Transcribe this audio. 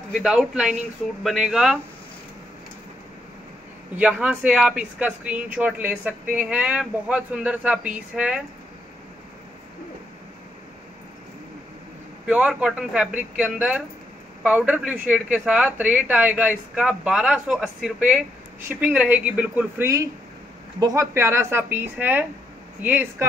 Without lining suit बनेगा। यहां से आप इसका स्क्रीनशॉट ले सकते हैं। बहुत सुंदर सा पीस है, pure cotton fabric के अंदर, powder blue shade के साथ। रेट आएगा इसका 1280 रुपये, शिपिंग रहेगी बिल्कुल फ्री। बहुत प्यारा सा पीस है ये। इसका।